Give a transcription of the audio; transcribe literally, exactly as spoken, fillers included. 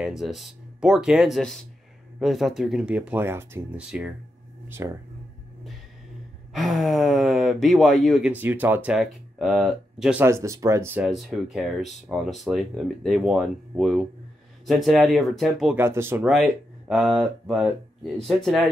Kansas. Poor Kansas. Really thought they were gonna be a playoff team this year, sir. B Y U against Utah Tech. Uh, just as the spread says, who cares, honestly. I mean, they won. Woo. Cincinnati over Temple. Got this one right. Uh, but Cincinnati